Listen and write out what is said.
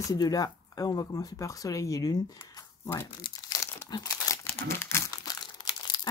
Ces deux-là, on va commencer par Soleil et Lune. Voilà.